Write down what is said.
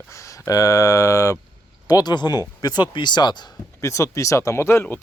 По двигуну 550 модель.